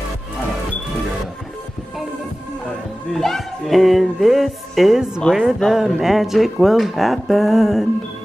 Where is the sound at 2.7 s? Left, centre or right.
Centre.